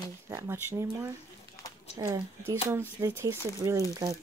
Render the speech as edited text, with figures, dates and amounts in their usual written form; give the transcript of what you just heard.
That much anymore. These ones, they tasted really like